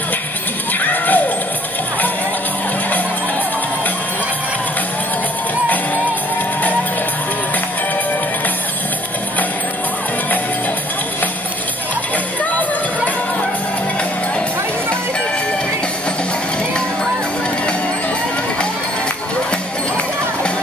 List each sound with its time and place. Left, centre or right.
0.8 s music: left